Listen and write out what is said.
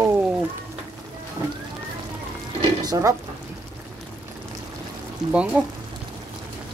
Oh. Sarap. Bango.